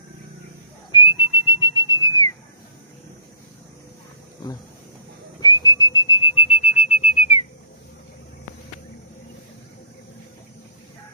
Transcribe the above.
Nah.